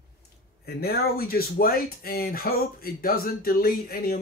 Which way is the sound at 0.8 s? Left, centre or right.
Left.